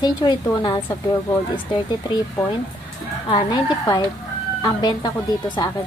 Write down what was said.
Century Tuna sa Puregold is 33.95. Ang benta ko dito sa akin.